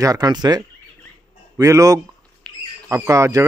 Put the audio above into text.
झारखंड से। ये लोग आपका जगह।